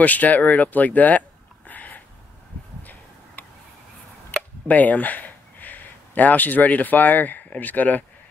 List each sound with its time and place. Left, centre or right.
0.0 s speech: left
1.7 s a sound: left
4.4 s speech: left